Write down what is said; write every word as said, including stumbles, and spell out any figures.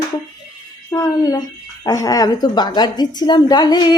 আল্লাহ। হ্যাঁ, আমি তো বাগার দিচ্ছিলাম ডালে।